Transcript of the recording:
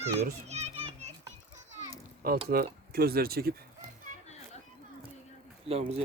Koyuyoruz. Altına közleri çekip pilavımızı.